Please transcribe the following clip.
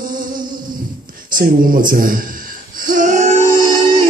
Sing it one more time.